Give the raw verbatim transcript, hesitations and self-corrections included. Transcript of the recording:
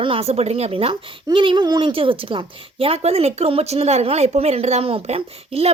ஆசைப்படுறீங்க அப்படின்னா இங்கேயுமே மூணு இன்ச்சஸ் வச்சுக்கலாம். எனக்கு வந்து நெக் ரொம்ப சின்னதாக இருக்கனால எப்போவுமே ரெண்டு தான் வைப்பேன். இல்லை.